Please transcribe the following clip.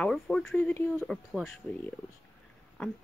Forgery videos or plush videos? I'm